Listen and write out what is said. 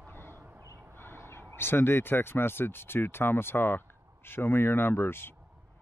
Send a text message to Thomas Hawk. Show me your numbers.